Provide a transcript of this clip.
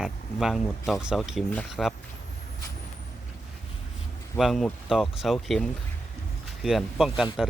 วางหมุดตอกเสาเข็มนะครับ วางหมุดตอกเสาเข็ม เขื่อนป้องกันต